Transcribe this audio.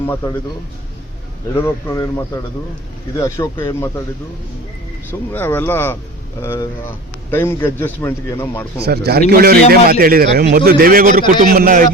ಮಾತಾಡಿದ್ರು, ಯಡಿಯೂರಪ್ಪನವ್ರು ಏನು ಮಾತಾಡಿದ್ರು, ಇದೇ ಅಶೋಕ ಏನು ಮಾತಾಡಿದ್ರು, ಸುಮ್ಮನೆ ಅವೆಲ್ಲ ಟೈಮ್ಗೆ ಅಡ್ಜಸ್ಟ್ಮೆಂಟ್ಗೆ ಏನೋ ಮಾಡ್ಕೊಂಡು ಸರ್, ಜಾರಕಿಹೊಳಿ ಅವರು ಇದೇ ಮಾತು ಹೇಳಿದ್ದಾರೆ, ಮೊದಲು ದೇವೇಗೌಡರ ಕುಟುಂಬನ.